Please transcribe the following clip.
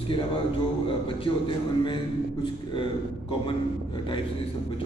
इसके अलावा जो बच्चे होते हैं उनमें कुछ कॉमन टाइप्स हैं सब बच्चों।